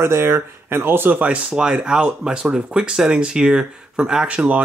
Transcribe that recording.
There, and also if I slide out my sort of quick settings here from Action Launcher.